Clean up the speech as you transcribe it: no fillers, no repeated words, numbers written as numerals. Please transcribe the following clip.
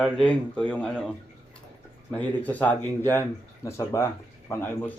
Darling, ito yung ano, mahilig sa saging dyan, na saba, pang almusal.